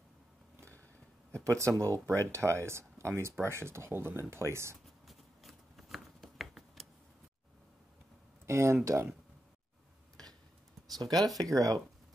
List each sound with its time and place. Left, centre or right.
1.4 s speech: right
5.0 s shuffling cards: centre
8.5 s speech: right
11.0 s speech: right